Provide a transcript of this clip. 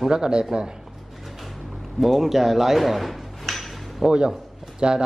Cũng rất là đẹp nè. 4 chai lấy nè. Ôi dồi, chai.